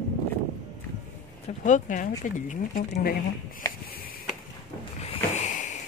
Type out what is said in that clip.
Cái phước nè, cái gì cũng đen đen.